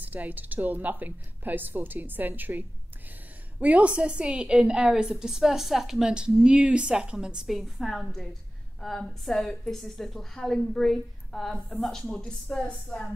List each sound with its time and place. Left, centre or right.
0.0 s a woman's voice: right
7.4 s a woman's voice: centre